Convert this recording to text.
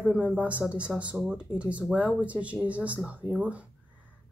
Every member of this household, it is well with you. Jesus love you.